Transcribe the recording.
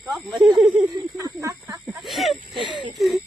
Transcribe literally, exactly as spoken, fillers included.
ก็